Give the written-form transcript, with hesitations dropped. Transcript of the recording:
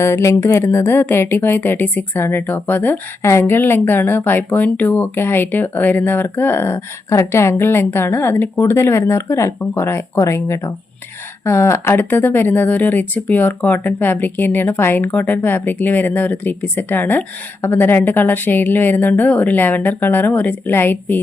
Length വരുന്നത് 35-36 ആണ് കേട്ടോ. അപ്പോൾ അത് ആങ്കിൾ ലെങ്ത് ആണ്. 5.2 ഒക്കെ ഹൈറ്റ് വരുന്നവർക്ക് correct angle length ആണ്. അതിന് കൂടുതൽ വരുന്നവർക്ക് ഒരല്പം കുറയും കേട്ടോ. അടുത്തത് വരുന്നത് ഒരു rich pure cotton fabric തന്നെയാണ്. ഫൈൻ കോട്ടൺ ഫാബ്രിക്കിൽ വരുന്ന ഒരു 3 പീസ് സെറ്റാണ്. അപ്പം രണ്ട് കളർ ഷെയ്ഡിൽ വരുന്നുണ്ട്. ഒരു ലാവൻഡർ കളറും ഒരു ലൈറ്റ്.